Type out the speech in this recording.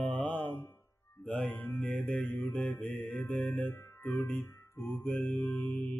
ദൈന്യതയുടെ വേദനത്തുടിപ്പുകൾ.